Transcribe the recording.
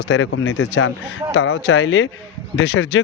এরকম নিতে চান, তারাও চাইলে দেশের যে